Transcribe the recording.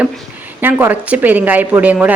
ഞാൻ കുറച്ച് പെരുങ്കായപ്പൊടിയും കൂടെ